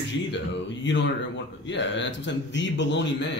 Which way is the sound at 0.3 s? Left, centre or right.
Left.